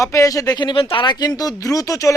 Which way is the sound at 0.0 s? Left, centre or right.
Left.